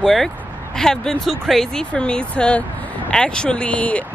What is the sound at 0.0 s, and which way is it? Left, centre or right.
Speech, centre.